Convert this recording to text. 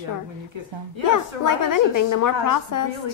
Sure. When you get, So. Yeah, like with anything, the more processed.